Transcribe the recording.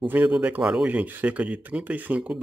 O vendedor declarou, gente, cerca de 35